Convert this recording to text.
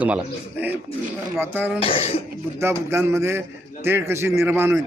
तुम्हाला? नाही, वातावरण बुद्धाबुद्धांमध्ये तेढ कशी निर्माण होईल.